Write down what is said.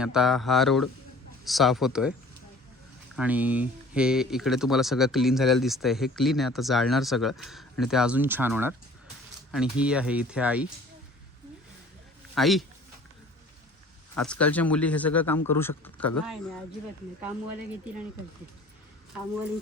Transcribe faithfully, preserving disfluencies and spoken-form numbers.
आता हा रोड साफ होतोय आणि हे इकडे तुम्हाला सगळं क्लीन झालेलं दिसतंय. हे क्लीन आहे, आता जाळणार सगळं आणि ते अजून छान होणार. आणि ही आहे इथे आई. आई, आजकालच्या मुली हे सगळं काम करू शकतात का ग? नाही नाही, अजिबात नाही. कामवाले घेतील आणि करतील कामवाले.